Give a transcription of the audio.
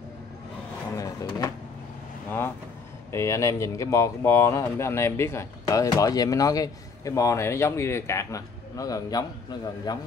Con này là tự ngắt. Đó. Thì anh em nhìn cái bo nó anh em biết rồi. Bởi vậy mới nói cái bo này nó giống như cạc nè, nó gần giống.